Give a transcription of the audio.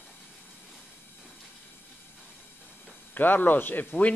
Carlos, if we